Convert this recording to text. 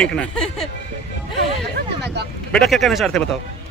Piękne। बेटा क्या कहना चाहते बताओ।